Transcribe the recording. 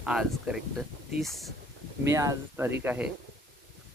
आज करेक्ट 30 मे आज तारीख आहे.